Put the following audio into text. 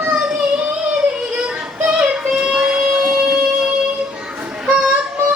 നീതിരുക്കട്ടെ.